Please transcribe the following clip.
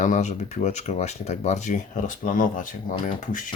żeby piłeczkę właśnie tak bardziej rozplanować, jak mamy ją puścić.